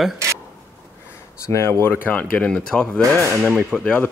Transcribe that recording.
So now water can't get in the top of there, and then we put the other